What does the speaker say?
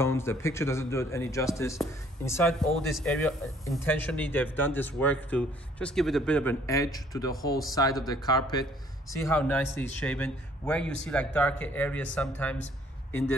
The picture doesn't do it any justice. Inside all this area, intentionally, they've done this work to just give it a bit of an edge to the whole side of the carpet. See how nicely it's shaven. Where you see like darker areas sometimes in the